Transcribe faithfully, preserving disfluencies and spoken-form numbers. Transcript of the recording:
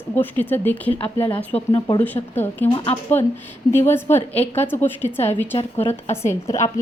गोष्टीचं देखील आपल्याला स्वप्न पडू शकतं किंवा आपण दिवसभर एकाच गोष्टीचा विचार करत असेल तर आपल्या.